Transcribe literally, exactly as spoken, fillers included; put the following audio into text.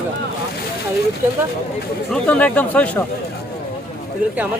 আর এই রূপচাঁদা? রূপচাঁদা একদম ছয়শো। এগুলো কি আমার?